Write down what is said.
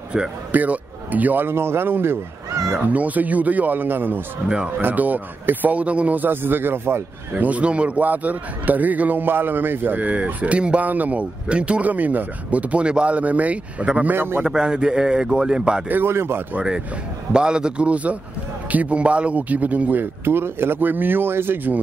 Pero Jolan no a gana un deba. Nos a yuda Jolan gana nos. Anto e foutnan ku nos a hasi ta garafal. Nos number 4 ta regla un bala meimei veld. Tin banda mou, tin tur kaminda. Bo ta pone bala meimei. Bo ta pone e gol di empate. E gol di empate. Korekto. Bala ta krusa, keeper un bala ku keeper tin kue tur, el a kue mion e sekshon.